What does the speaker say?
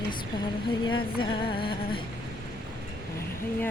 পার হইয়া যায়, পার হইয়া।